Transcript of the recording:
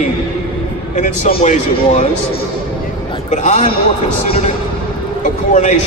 And in some ways it was, but I more considered it a coronation.